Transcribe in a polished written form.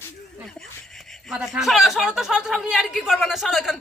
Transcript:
মাথা ঠান্ডা। সরো সরো তো, সরো তো, সব নিয়ে আর কি করবে না, সরো এখান।